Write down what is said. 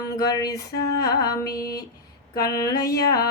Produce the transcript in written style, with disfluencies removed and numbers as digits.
karissāmi kalyāṇaṃ